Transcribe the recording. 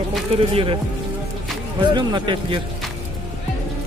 1,5 лиры. Возьмем на 5 лир.